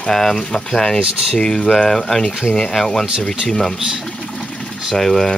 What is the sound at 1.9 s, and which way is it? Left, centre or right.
Speech, centre.